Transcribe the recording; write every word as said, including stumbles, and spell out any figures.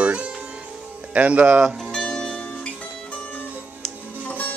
And uh,